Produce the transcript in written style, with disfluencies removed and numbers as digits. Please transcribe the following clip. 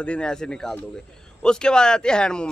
दिन ऐसे निकाल दोगे। उसके बाद आती है हैंड मूवमेंट।